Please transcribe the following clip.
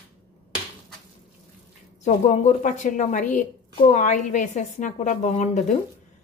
So గోంగూర పచ్చడిలో మరీ ఎక్కువ ఆయిల్ వేసేసినా కూడా బాగుండదు.